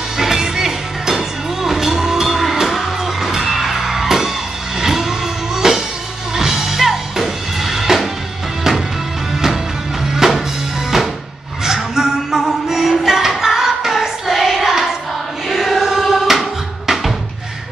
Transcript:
Baby. Ooh. Ooh. Yeah. From the moment that I first laid eyes on you.